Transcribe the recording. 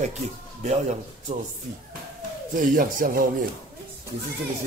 紧，不要用做死，这一样向后面，也是这个。